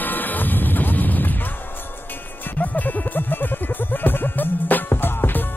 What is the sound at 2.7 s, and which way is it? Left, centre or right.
Music, left.